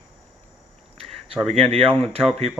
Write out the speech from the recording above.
So I began to yell and tell people.